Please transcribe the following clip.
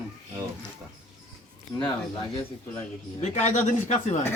ও না লাগে একটু লাগে কি। বেকায়দা জিনিস খাচ্ছি ভাই।